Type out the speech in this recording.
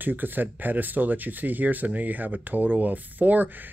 Two cassette pedestal that you see here. So now you have a total of 4.